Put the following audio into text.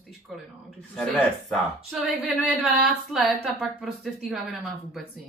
Té školy, no. Když už se Cerveza. Člověk věnuje 12 let a pak prostě v té hlavě nemá vůbec nic.